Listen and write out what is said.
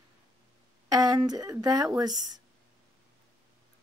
And that was